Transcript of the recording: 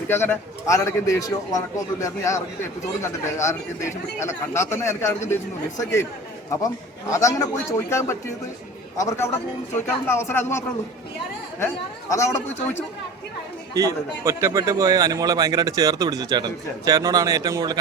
എനിക്കങ്ങനെ ആരുടെയും ദേഷ്യമോ വഴക്കമോ ഒന്നും ഇല്ലായിരുന്നു. ഞാൻ ഇറങ്ങിയിട്ട് എപ്പിസോഡും കണ്ടില്ല. ആരുടെയും ദേഷ്യം അല്ല, കണ്ടാൽ തന്നെ എനിക്ക് ആരുടെയും ദേഷ്യം തോന്നി. It's A game. അപ്പം അതങ്ങനെ പോയി ചോദിക്കാൻ പറ്റിയത് അവർക്ക് അവിടെ പോയി ചോദിക്കാനുള്ള അവസരം അത് മാത്രമേ ഉള്ളൂ. അതവിടെ പോയി ചോദിച്ചു. ഈ ഒറ്റപ്പെട്ടു പോയ അനുമോളെ ഭയങ്കരമായിട്ട് ചേർത്ത് പിടിച്ചു ചേട്ടൻ. ചേട്ടനോടാണ് ഏറ്റവും കൂടുതൽ.